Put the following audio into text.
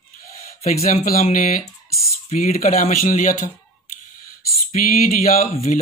For example हमने speed का dimension लिया था, स्पीड या।